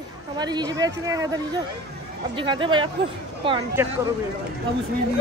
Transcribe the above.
हमारे जीजे भी आ चुके हैं, हैदर जीजा। अब दिखाते हैं भाई आपको पान, चेक करो भीड़ भाई। अब उसमें।